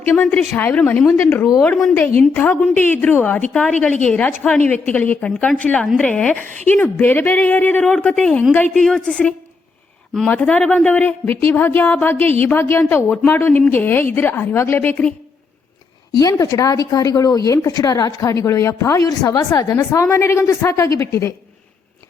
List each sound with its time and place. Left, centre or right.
0.0 s a woman's voice: left
1.6 s speech: centre
1.9 s a woman's voice: left
6.7 s a woman's voice: left
16.1 s a woman's voice: left